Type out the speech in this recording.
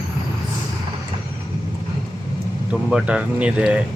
ತುಂಬ ಟರ್ನ್ ಇದೆ.